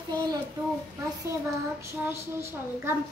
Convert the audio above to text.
से लट्टू, व से वह, श से शलगम।